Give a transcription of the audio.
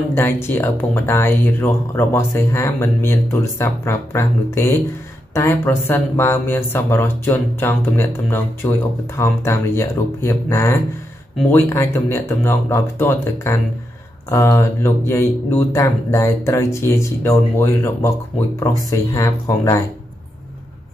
ដែលជាឪពុកម្ដាយរបស់សីហាមិនមានទូរស័ព្ទប្រើប្រាស់នោះទេ តែប្រសិនបើមានសប្បុរសជនចង់ទំនាក់ទំនងជួយឧបត្ថម្ភតាមរយៈរូបភាពណាមួយអាចទំនាក់ទំនងដោយផ្ទាល់ទៅកាន់លោកយាយឌូតាំដែលត្រូវជាជីដូនមួយរបស់ក្មួយប្រុសសីហាផងដែរ។